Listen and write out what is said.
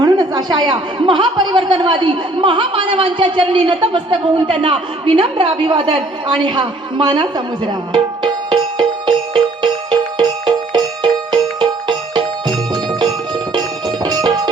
म्हणूनच अशा या महापरिवर्तनवादी महामानवांच्या चरणी नतमस्तक होऊन त्यांना विनम्र अभिवादन आणि हा मानाचा मुजरा.